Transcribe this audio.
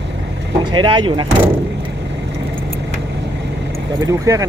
ยังใช้ได้อยู่นะครับ เดี๋ยวไปดูเครื่องกัน